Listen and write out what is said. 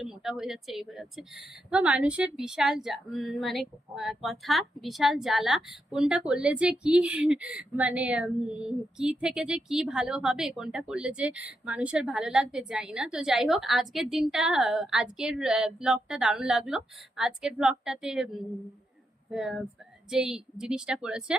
মোটা হয়ে যাচ্ছে, এই হয়ে যাচ্ছে। তো মানুষের বিশাল মানে কথা, বিশাল জ্বালা, কোনটা করলে যে কি মানে কি থেকে যে কি ভালো হবে, কোনটা করলে যে মানুষের ভালো লাগবে জানি না। তো যাই হোক, আজকের দিনটা, আজকের ব্লগটা দারুণ লাগলো। আজকের ব্লগটাতে যেই জিনিসটা করেছে।